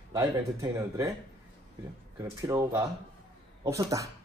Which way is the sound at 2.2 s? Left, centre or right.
Centre.